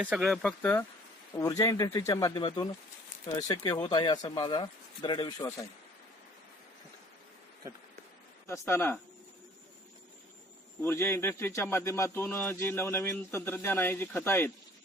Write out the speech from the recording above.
हे सगळं फक्त ऊर्जा इंडस्ट्रीच्या माध्यमातून शक्य होत आहे, असं माझा दृढ विश्वास आहे. असताना ऊर्जा इंडस्ट्रीच्या माध्यमातून जी नवनवीन तंत्रज्ञान आहे, जी खतं आहेत.